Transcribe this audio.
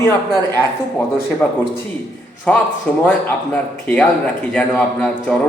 আপনার এত পদসেবা করছি, সব সময় আপনার খেয়াল রাখি যেন আপনার চরণ।